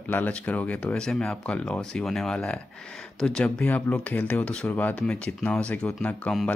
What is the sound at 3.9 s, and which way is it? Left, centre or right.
Speech, left.